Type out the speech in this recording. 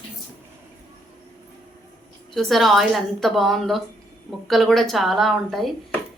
చూసారా ఆయిల్ ఎంత బాగుందో, ముక్కలు కూడా చాలా ఉంటాయి.